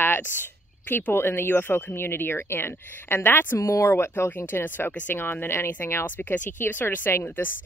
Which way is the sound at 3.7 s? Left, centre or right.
Left.